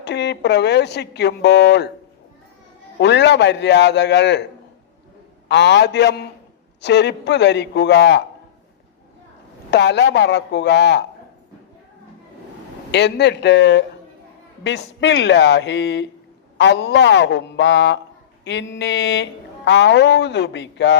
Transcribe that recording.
പ്രവേശിക്കുമ്പോൾ ഉള്ള മര്യാദകൾ: ആദ്യം ചെരുപ്പ് ധരിക്കുക, തല മറക്കുക, എന്നിട്ട് ബിസ്മില്ലാഹി അല്ലാഹുമ്മ ഇന്നി അഊദു ബിക.